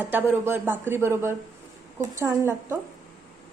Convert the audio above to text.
भाताबरोबर, भाकरीबरोबर खूप छान लागतो.